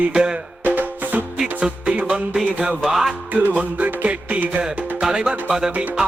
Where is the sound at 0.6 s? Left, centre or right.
Right.